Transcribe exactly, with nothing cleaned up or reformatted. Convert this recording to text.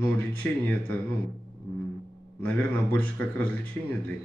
Ну, лечение это, ну, наверное, больше как развлечение для них.